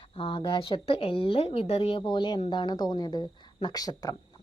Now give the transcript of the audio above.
ആകാശത്ത് എള്ള് വിതറിയ പോലെ എന്താണ് തോന്നിയത്? നക്ഷത്രം.